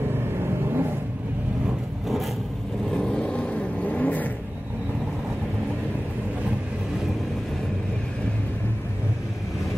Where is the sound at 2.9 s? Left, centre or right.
Centre.